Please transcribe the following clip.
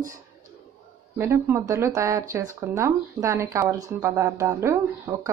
మినప ముద్దలు తయారు చేసుకుందాం. దానికి కావలసిన పదార్థాలు: ఒక